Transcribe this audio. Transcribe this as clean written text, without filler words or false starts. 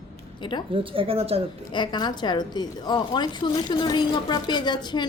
এটা এটা হচ্ছে 1 আনা 4 রত্তি। 1 আনা 4 রত্তি। অনেক সুন্দর সুন্দর রিং আপনারা পেয়ে যাচ্ছেন।